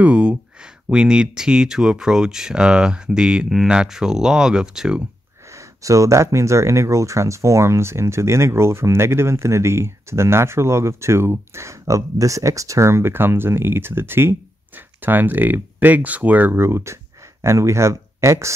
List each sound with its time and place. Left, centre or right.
0.0 s speech: centre
5.8 s speech: right